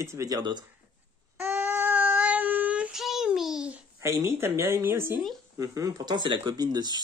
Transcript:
Tu veux dire d'autre? Amy. Amy, t'aimes bien Amy aussi? Oui. Pourtant, c'est la copine de